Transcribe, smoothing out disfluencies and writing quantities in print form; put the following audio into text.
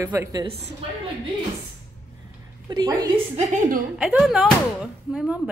Like this. Why are you like this? Why What do you mean? this the handle? I don't know. My mom.